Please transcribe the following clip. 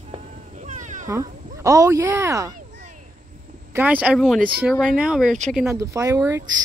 Huh? Oh yeah! Guys, everyone is here right now. We're checking out the fireworks.